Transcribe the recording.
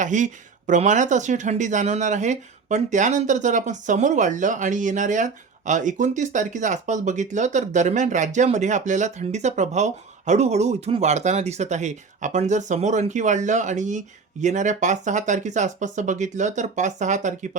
काही प्रमाणात अशी थंडी जाणवणार आहे. पण त्यानंतर जर आपण समोर वाढलं आणि येणाऱ्या 29 तारखेच्या आसपास बघितलं तर दरम्यान राज्यामध्ये आपल्याला थंडीचा प्रभाव हळूहळू इथून वाढताना दिसत आहे. आपण जर समोर आणखी वाढलं आणि येणाऱ्या 5-6 तारखेच्या आसपासचं बघितलं तर 5-6 तारखेपासून.